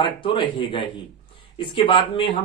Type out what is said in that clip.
तो रहेगा ही। इसके बाद में हम।